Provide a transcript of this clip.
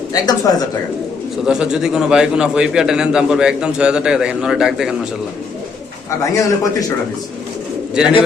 একদম 6000 টাকা। তো দর্শক, যদি কোনো ভাই কোনো এই পেয়ারটা নেন, দাম পড়বে একদম 6000 টাকা। দেখেন নরে ডাক দেখেন মাশাআল্লাহ। আর ভাঙিয়ে গেলে 3500 টাকা পিস। জেনে নেবেন।